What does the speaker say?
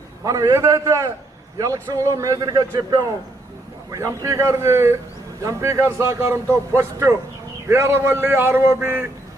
మనం ఏదైతే ఎలక్షన్లో మేజర్గా చెప్పామో ఎంపీ గారి సహకారంతో ఫస్ట్ వీరవల్లి ఆర్ఓబి.